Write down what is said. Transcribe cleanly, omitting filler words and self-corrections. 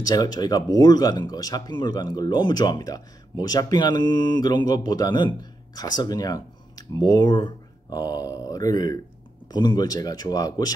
저희가 몰 가는 거, 쇼핑몰 가는 걸 너무 좋아합니다. 뭐 쇼핑하는 그런 것보다는 가서 그냥 몰을 보는 걸 제가 좋아하고.